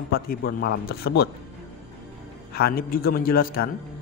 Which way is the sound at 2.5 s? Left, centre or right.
Left.